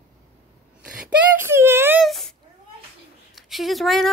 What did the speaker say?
There she is! She just ran